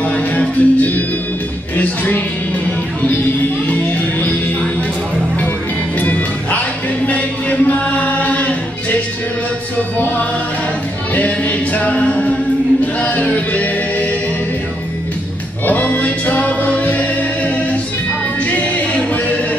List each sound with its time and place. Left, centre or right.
0.0 s music: left
5.9 s music: left
7.1 s chant: left
11.1 s music: left
15.6 s music: left
18.5 s a capella: left